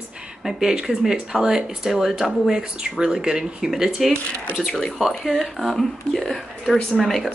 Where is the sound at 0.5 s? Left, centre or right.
Centre.